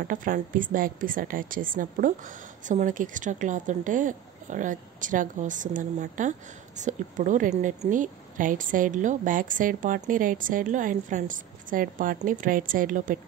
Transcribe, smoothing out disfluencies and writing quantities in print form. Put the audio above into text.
Front piece back piece attach చేసినప్పుడు. So మనకి extra cloth ఉంటే చిరాగ్గా వస్తుందన్నమాట. సో ఇప్పుడు రెండింటిని రైట్ సైడ్లో, బ్యాక్ సైడ్ పార్ట్ని రైట్ సైడ్లో and front side పార్ట్ని రైట్ సైడ్లో.